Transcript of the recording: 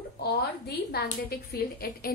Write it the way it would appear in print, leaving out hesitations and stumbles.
or the magnetic field at